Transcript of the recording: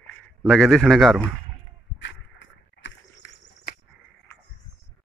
लगे दिसणे घर।